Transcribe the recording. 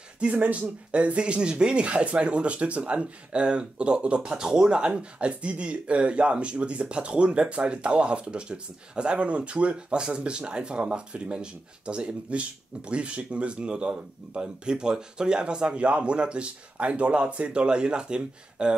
Diese Menschen sehe ich nicht weniger als meine Unterstützung an oder Patrone an, als die, die mich über diese Patreon Webseite dauerhaft unterstützen. Das ist einfach nur ein Tool, was das ein bisschen einfacher macht für die Menschen, dass sie eben nicht einen Brief schicken müssen oder beim PayPal, sondern die einfach sagen, ja, monatlich 1 Dollar, 10 Dollar, je nachdem.